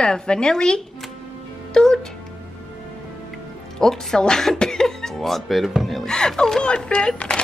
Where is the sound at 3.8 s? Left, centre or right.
Centre.